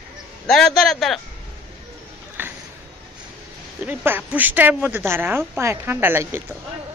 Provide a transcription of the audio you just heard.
দাঁড়াও দাঁড়াও দাঁড়াও, তুমি পাপুসটার মধ্যে দাঁড়াও, পায়ে ঠান্ডা লাগবে তো।